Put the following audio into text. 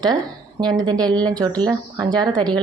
ഞാനിതിന്റെ എല്ലാം ചുവട്ടിൽ 5-6 തരികൾ.